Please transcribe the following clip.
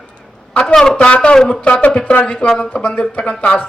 ಅಥವಾ ಅವ್ರ ತಾತ, ಅವ್ರ ಮುತ್ತಾತ ಪಿತ್ರಾರ್ಜಿತವಾದಂಥ ಬಂದಿರತಕ್ಕಂಥ ಆಸ್ತಿ.